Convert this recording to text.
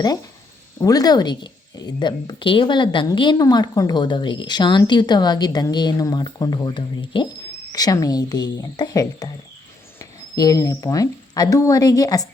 ಉಳಿದವರಿಗೆ, ಕೇವಲ ದಂಗೆಯನ್ನು ಮಾಡಿಕೊಂಡು ಹೋದವರಿಗೆ, ಶಾಂತಿಯುತವಾಗಿ ದಂಗೆಯನ್ನು ಮಾಡಿಕೊಂಡು ಹೋದವರಿಗೆ ಕ್ಷಮೆ ಇದೆ ಅಂತ ಹೇಳ್ತಾರೆ. ಏಳನೇ ಪಾಯಿಂಟ್, ಅದುವರೆಗೆ.